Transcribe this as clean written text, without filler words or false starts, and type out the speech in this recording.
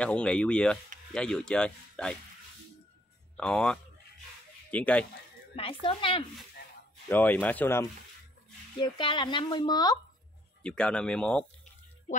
Hữu nghị quý vị ơi, giá vừa chơi. Đây. Đó. Chuyển cây. Mã số 5. Rồi mã số 5. Chiều cao là 51. Chiều cao 51.